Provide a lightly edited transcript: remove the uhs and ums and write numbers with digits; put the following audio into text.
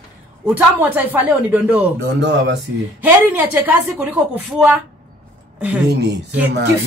Utamu wa Taifa Leo ni dondoo. Dondoa basi. Heri niache kazi kuliko kufua. Nini? Sema.